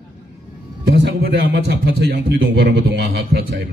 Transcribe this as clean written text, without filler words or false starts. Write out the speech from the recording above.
Basakobade amacha apacha iangpile donggiparangba dongaha kratcha·e.